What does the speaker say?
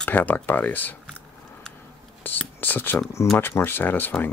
Padlock bodies. It's such a much more satisfying